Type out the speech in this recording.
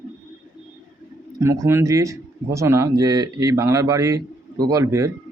মুখ্যমন্ত্রীর ঘোষণা যে এই বাংলার বাড়ি প্রকল্পের।